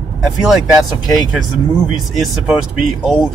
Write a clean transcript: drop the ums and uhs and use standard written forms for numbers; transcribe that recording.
I feel like that's okay because the movies is supposed to be old.